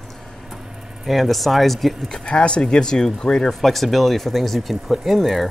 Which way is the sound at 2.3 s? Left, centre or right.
Left.